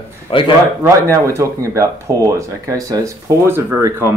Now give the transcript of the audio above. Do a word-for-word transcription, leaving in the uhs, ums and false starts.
Okay. Right, right now we're talking about pores, okay? So pores are very common.